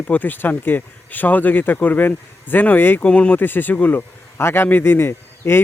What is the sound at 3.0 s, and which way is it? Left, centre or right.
A man's voice, centre.